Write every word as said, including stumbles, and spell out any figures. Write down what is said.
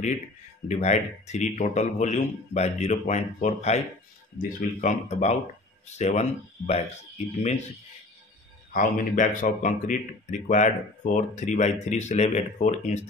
Divide three total volume by zero point four five. This will come about seven bags. It means how many bags of concrete required for three by three slab at four inch.